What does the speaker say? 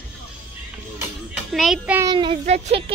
Nathan, is the chicken.